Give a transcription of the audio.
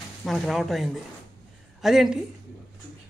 మనకు రావటం అయింది. అదేంటి?